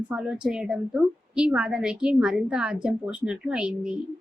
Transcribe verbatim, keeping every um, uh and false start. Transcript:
Unfollow చేయడంతో ఈ వాదనకి మరింత ఆజ్యం పోసినట్లు అయింది.